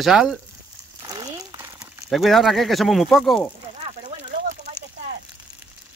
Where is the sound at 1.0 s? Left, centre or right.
Centre.